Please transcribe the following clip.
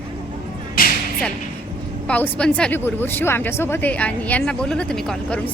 चला, पाऊस पण चालू आहे, बुरबुर. शिव आमच्यासोबत आहे आणि यांना बोलवलं तुम्ही कॉल करून.